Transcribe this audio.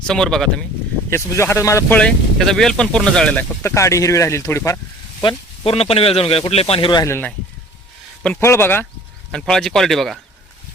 समोर बघा तुम्ही, हे जो हातात माझं फळ आहे त्याचा वेल पण पूर्ण जळलेला आहे. फक्त काडी हिरवी राहिलेली थोडीफार, पण पूर्णपणे वेल जळून गेला, कुठलंही पान हिरवं राहिलेलं नाही. पण फळ बघा आणि फळाची क्वालिटी बघा.